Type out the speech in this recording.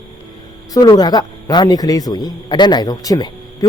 ဆိုလိုတာကငါနေကလေးဆိုရင်အတက်နိုင်ဆုံးချစ်မယ်။